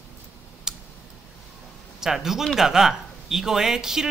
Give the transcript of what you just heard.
자, 누군가가 이거에 키를